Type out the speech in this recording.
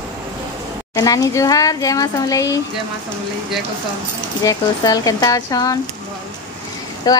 ତ ନାନୀ ଜୁହାର, ଜୟ ମା ସମଲେଇ। ଜୟ ମା ସମଲେଇ, ଜୟ କୋଶଲ। ଜୟ କୋଶଲ। କେନ୍ତା ଅଛନ୍? ଭଲ୍। ତ।